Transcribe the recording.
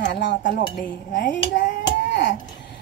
หารเราตลกดีไว้ล่ะ